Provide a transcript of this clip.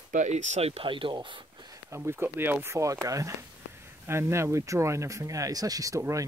But it's so paid off, and we've got the old fire going, and now we're drying everything out. It's actually stopped raining.